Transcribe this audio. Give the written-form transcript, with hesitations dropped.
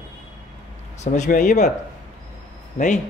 समझ में आई ये बात? नहीं?